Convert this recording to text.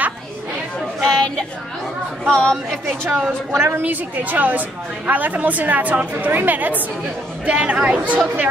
And if they chose whatever music they chose, I let them listen to that song for 3 minutes. Then I took their